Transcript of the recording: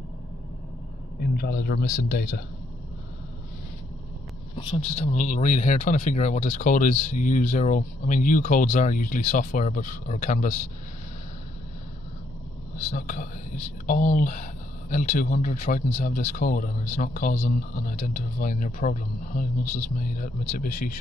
Invalid or missing data. So I'm just having a little read here, trying to figure out what this code is. U0. I mean, U codes are usually software, but or CAN bus. It's not. It's all L200 Tritons have this code, and it's not causing and identifying your problem. Diagnosis made at Mitsubishi.